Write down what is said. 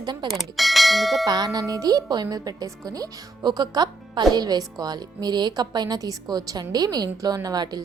పదండి. ముందుగా పాన్ అనేది పొయ్యి మీద పెట్టేసుకొని ఒక కప్ పల్లీలు వేసుకోవాలి. మీరు ఏ కప్ అయినా తీసుకోవచ్చండి, మీ ఇంట్లో ఉన్న వాటితో.